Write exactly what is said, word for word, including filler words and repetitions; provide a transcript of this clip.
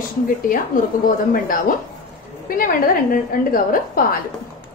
കിട്ടിയ നുറുക്ക് ഗോതമ്പ് ഉണ്ടാവും. പിന്നെ വേണ്ടത് രണ്ട് രണ്ട് കവറ് പാലും.